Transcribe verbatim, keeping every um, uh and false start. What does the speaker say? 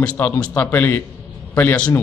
Valmistautumista tai peli, peliä sinun?